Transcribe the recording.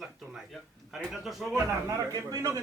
লাগতো নাই। আর এটা তো সব না, আপনারা ক্যাম্পেইনও।